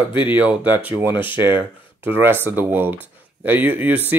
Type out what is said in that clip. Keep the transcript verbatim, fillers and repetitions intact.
Video that you want to share to the rest of the world. Uh, you, you see.